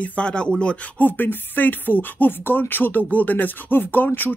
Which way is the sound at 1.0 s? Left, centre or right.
Left.